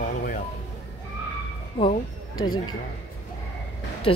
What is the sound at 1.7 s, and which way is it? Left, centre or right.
Speech, centre.